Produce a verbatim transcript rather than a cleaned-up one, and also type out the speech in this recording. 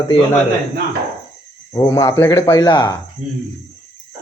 ते येणार आहे. ना. हो, मग आपल्याकडे पहिला. हम्म.